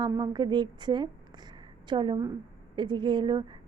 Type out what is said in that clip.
মাম্মামকে দেখছে। চলো এদিকে এলো।